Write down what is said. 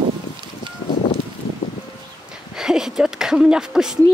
Идет ко мне вкуснее.